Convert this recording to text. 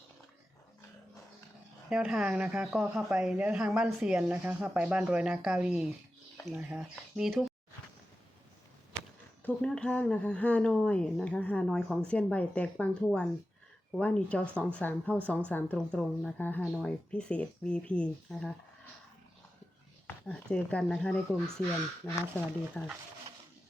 แนวทางนะคะก็เข้าไปแนวทางบ้านเซียนนะคะ เข้าไปบ้านรวยนาเกาดี นะคะ มีทุก ทุกแนวทางนะคะฮานอยนะคะฮานอยของเซียนใบแตกปังทุกวัน ว่านี่จอ23เข้า23ตรงๆนะคะฮานอยพิเศษ VP นะคะ เจอกันนะคะในกลุ่มเซียนนะคะ สวัสดีค่ะ